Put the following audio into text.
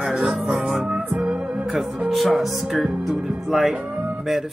Ron, cause I'm trying to skirt through the light. Matter.